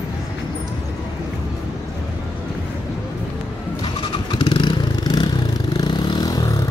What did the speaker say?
(no speech)